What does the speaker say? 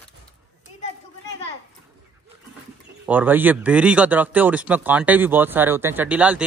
और भाई ये बेरी का दरख्त है और इसमें कांटे भी बहुत सारे होते हैं। चड्डीलाल।